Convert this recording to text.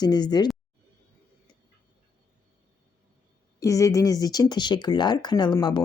İzlediğiniz için teşekkürler. Kanalıma abone